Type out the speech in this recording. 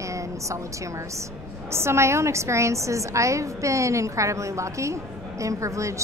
In solid tumors. So my own experiences, I've been incredibly lucky and privileged.